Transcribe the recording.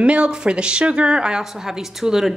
Milk for the sugar. I also have these two little